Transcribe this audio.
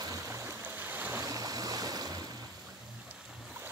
(no speech)